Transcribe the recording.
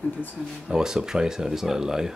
I was surprised, this is not alive.